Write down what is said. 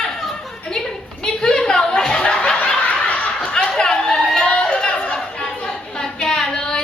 อันนี้มันนี่เพื่อนเราเว้ย อาจารย์เหมือนเดิมแบบ แก่เลย